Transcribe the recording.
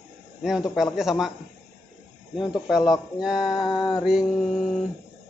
Ini untuk peleknya sama. Ini untuk peleknya ring.